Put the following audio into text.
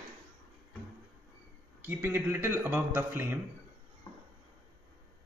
Keeping it little above the flame.